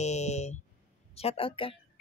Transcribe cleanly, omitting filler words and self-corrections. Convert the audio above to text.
Shout out ka.